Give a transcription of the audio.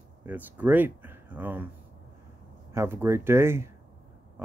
It's great. Have a great day.